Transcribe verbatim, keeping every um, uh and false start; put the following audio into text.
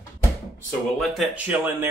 So we'll let that chill in there.